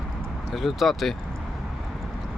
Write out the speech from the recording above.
Результати.